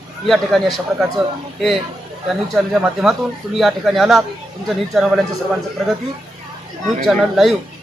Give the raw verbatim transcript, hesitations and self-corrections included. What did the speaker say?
या ठिकाणी अशा प्रकारचं हे या न्यूज चॅनलच्या माध्यमातून तुम्ही या ठिकाणी आलात. तुमच्या न्यूज चॅनलवाल्यांचं सर्वांचं प्रगती news channel live.